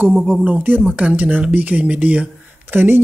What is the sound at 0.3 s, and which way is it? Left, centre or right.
Speech, right.